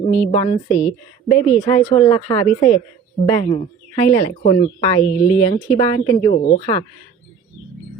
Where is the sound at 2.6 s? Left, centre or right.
Left.